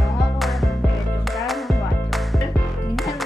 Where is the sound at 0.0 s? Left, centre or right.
Centre.